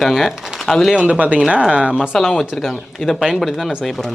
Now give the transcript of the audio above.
அதுலேயே வந்து பார்த்தீங்கன்னா மசாலாவும் வச்சுருக்காங்க. இதை பயன்படுத்தி தான் நான் செய்ய போகிறேன்.